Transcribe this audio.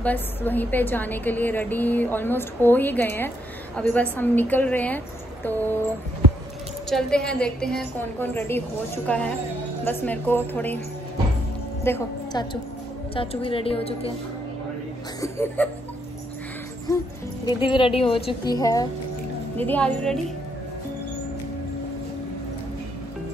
बस वहीं पे जाने के लिए रेडी ऑलमोस्ट हो ही गए हैं, अभी बस हम निकल रहे हैं। तो चलते हैं, देखते हैं कौन कौन रेडी हो चुका है। बस मेरे को थोड़ी देखो, चाचू भी रेडी हो चुके हैं, दीदी भी रेडी हो चुकी है। दीदी are you ready?